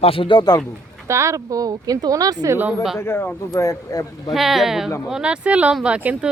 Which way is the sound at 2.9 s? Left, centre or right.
Left.